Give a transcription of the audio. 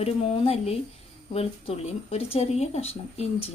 ഒരു 3 അല്ലി വെളുത്തുള്ളിയും ഒരു ചെറിയ കഷ്ണം ഇഞ്ചി.